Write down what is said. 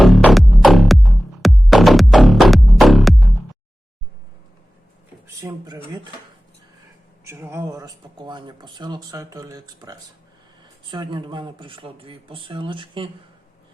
Всім привіт! Чергове розпакування посилок сайту AliExpress. Сьогодні до мене прийшло дві посилочки.